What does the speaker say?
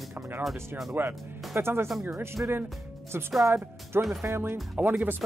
Becoming an artist here on the web. If that sounds like something you're interested in, subscribe, join the family. I want to give a